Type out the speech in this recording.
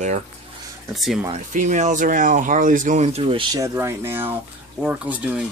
There. Let's see my females around. Harley's going through a shed right now. Oracle's doing